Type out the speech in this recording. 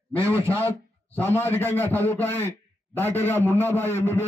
మేము సామాజికంగా చదువుకొని డాక్టర్ గా మున్నాబాయి ఎంబీబీఎస్.